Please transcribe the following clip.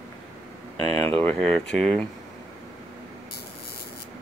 And over here too.